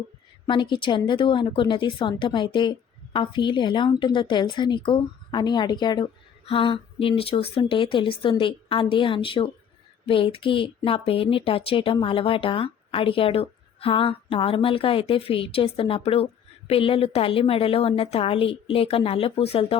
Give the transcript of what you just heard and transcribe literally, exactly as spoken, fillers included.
మనకి చెందదు అనుకున్నది సొంతమైతే ఆ ఫీల్ ఎలా ఉంటుందో తెలుసా నీకు అని అడిగాడు. హా, నిన్ను చూస్తుంటే తెలుస్తుంది అంది అంశు. వేద్కి నా పేరుని టచ్ చేయటం అలవాటా అడిగాడు. హా, నార్మల్గా అయితే ఫీడ్ చేస్తున్నప్పుడు పిల్లలు తల్లి మెడలో ఉన్న తాళి లేక నల్ల పూసలతో.